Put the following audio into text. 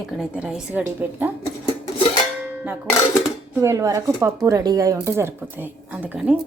ఇక్కడైతే రైస్ కడిగి పెట్టిన. నాకు 12 వరకు పప్పు రెడీగా అయి ఉంటే సరిపోతుంది. అందుకని.